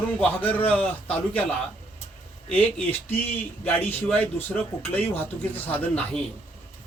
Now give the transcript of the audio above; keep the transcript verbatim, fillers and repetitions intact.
गुहागर अ, तालुक्याला एक S T गाडीशिवाय दुसरं कुठलंही वाहतुकीचं साधन नाही.